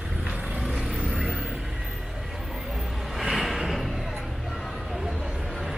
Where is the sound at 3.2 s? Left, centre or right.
Centre.